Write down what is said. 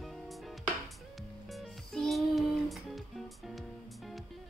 Cinc.